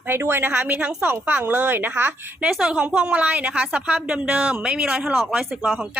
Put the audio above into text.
ให้ด้วยนะคะ มีทั้งสองฝั่งเลยนะคะ ในส่วนของพวงมาลัยนะคะ สภาพเดิมๆ ไม่มีรอยถลอกรอยสึกหรอของ